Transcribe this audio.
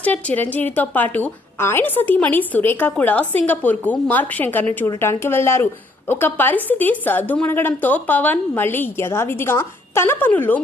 చిరంజీవితో పాటు ఆయన సతీమణి సురేఖ కూడా సింగపూర్కు మార్క్ శంకర్ను చూడటానికి వెళ్లారు. ఒక పరిస్థితి సద్దుమణగడంతో పవన్ మళ్లీ యథావిధిగా తన పనుల్లో